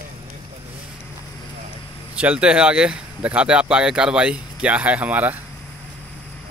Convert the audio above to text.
चलते हैं आगे, दिखाते हैं आपको आगे कार्रवाई क्या है हमारा।